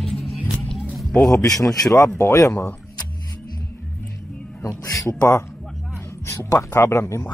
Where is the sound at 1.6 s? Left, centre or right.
Left.